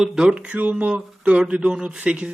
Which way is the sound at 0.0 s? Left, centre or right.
Centre.